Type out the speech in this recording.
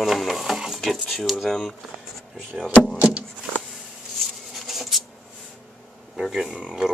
I'm gonna get two of them. Here's the other one. They're getting a little.